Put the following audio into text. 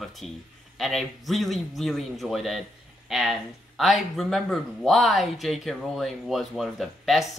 Of tea, and I really, really enjoyed it, and I remembered why J.K. Rowling was one of the best.